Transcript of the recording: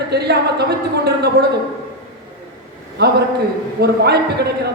தெரியாமல் தவித்துக் கொண்டிருந்த பொழுது அவருக்கு ஒரு வாய்ப்பு கிடைக்கிறது.